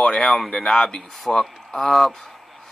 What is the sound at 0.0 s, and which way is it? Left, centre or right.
Speech, left.